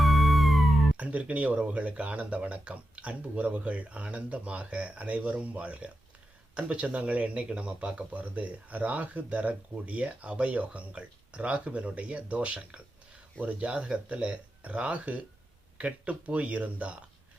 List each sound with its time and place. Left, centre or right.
0.0 s music: centre
1.2 s speech: right